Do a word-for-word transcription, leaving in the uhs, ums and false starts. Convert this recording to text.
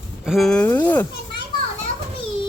เออ เห็นไหมบอกแล้วคุณหมี